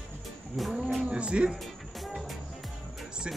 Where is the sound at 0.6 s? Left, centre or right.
Centre.